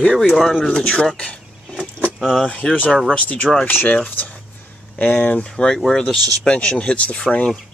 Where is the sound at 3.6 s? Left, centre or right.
Left.